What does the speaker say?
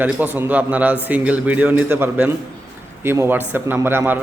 গাড়ি পছন্দ, আপনারা সিঙ্গেল ভিডিও নিতে পারবেন। ইমো হোয়াটসঅ্যাপ নাম্বারে আমার।